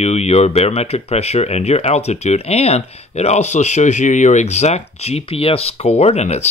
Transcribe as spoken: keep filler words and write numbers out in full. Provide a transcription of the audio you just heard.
Your barometric pressure and your altitude, and it also shows you your exact G P S coordinates.